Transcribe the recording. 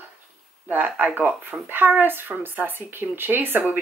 that I got from Paris, from Sassy Kimchi. So we'll be